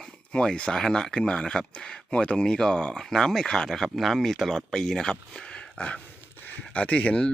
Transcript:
ห้วยสาธารณะขึ้นมานะครับ ห้วยตรงนี้ก็น้ำไม่ขาดนะครับ น้ำมีตลอดปีนะครับ ที่เห็น